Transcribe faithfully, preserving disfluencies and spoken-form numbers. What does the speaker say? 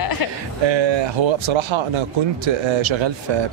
آه، هو بصراحة أنا كنت آه، شغال في.